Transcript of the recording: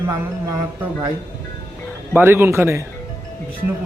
মামাতো ভাই। বাড়ি কোনখানে? বিষ্ণুপুর।